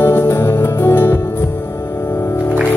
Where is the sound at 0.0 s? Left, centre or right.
Left.